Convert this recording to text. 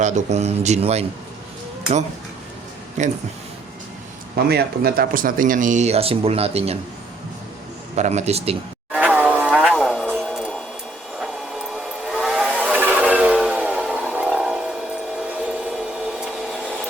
Kung genuine, no? Yan. Mamaya pag natapos natin yan, i-assemble natin yan para matesting.